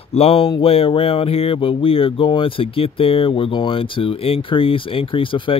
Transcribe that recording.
Long way around here, but we are going to get there. We're going to increase effect.